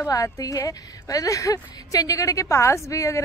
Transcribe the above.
आती है, मतलब चंडीगढ़ के पास भी अगर।